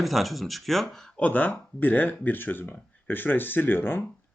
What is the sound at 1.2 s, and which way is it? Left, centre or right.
Speech, left.